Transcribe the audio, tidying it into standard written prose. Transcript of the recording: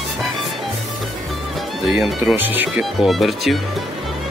Даємо трошечки обертів.